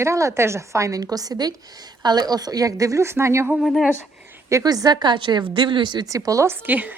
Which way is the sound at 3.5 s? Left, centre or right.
Centre.